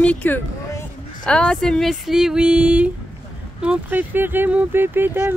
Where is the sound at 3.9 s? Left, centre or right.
Right.